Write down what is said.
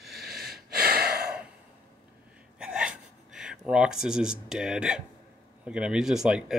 And then Roxas is dead. Look at him. He's just like,